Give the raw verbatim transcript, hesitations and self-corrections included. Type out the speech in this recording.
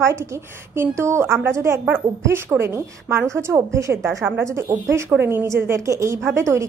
হয় ঠিকই, কিন্তু আমরা যদি একবার অভ্যেস করে নিই, মানুষ হচ্ছে অভ্যেসের দাস, আমরা যদি অভ্যেস করে নিই নিজেদেরকে এইভাবে তৈরি।